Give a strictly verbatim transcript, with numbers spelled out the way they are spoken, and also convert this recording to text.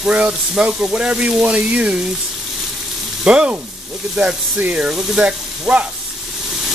Grill, the smoker, whatever you want to use. Boom! Look at that sear. Look at that crust.